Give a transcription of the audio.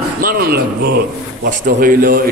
মানন লাগবো। কষ্ট হইলেও।